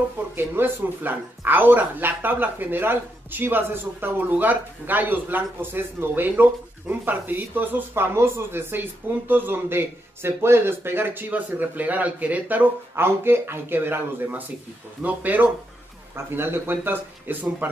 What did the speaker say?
Porque no es un flan. Ahora, la tabla general, Chivas es octavo lugar, Gallos Blancos es noveno. Un partidito, esos famosos de 6 puntos donde se puede despegar Chivas y replegar al Querétaro, aunque hay que ver a los demás equipos, ¿no? Pero a final de cuentas es un partido.